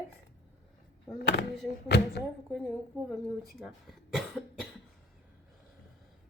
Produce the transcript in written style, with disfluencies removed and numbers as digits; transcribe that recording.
Mam nadzieję, że mi pomoże. W ogóle nie wiem, głowę mi ucina.